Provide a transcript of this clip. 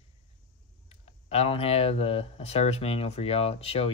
I don't have a service manual for y'all to show